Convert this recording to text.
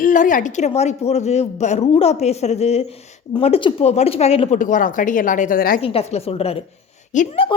எல்லாரையும் அடிக்கிற மாதிரி போகிறது, ரூடாக பேசுகிறது, மடிச்சு பாக்கெட்டில் போட்டுக்கு வரான் கடியெல்லாம். நேற்று அந்த ரேங்கிங் டாஸ்கில் சொல்கிறாரு. என்ன?